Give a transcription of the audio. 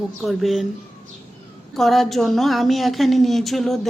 করবেন। করার জন্য আমি এখানে নিয়েছিল।